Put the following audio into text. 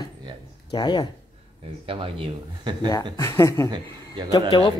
Dạ. Trễ rồi. Ừ, cảm ơn nhiều. Dạ. Chúc chú Út.